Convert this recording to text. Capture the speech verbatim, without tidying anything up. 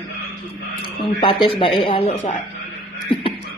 Yung patis ba, eh, halo sa.